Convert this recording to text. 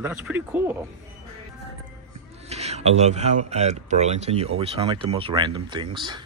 That's pretty cool. I love how at Burlington you always find like the most random things.